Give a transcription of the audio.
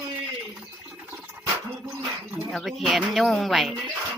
เอาไปแขวนโยงไว้